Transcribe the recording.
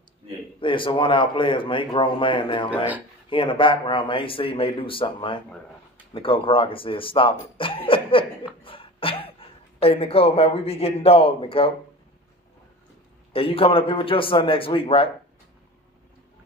Yeah. Yeah, so one of our players, man, he grown man now, man. He in the background, man. He said he may do something, man. Yeah. Nicole Crockett says, stop it. Hey, Nicole, man, we be getting dogged, Nicole. Hey, you coming up here with your son next week, right?